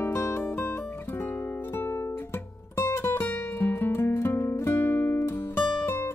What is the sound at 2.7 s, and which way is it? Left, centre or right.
Music, left.